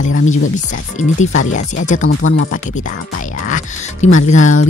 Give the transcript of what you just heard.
Rami juga bisa. Ini di variasi aja teman-teman mau pakai pita apa ya. Tinggal.